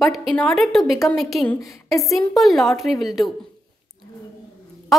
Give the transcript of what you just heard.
But in order to become a king, a simple lottery will do.